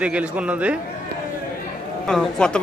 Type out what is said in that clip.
గెలుచుకున్నది. కొత్త.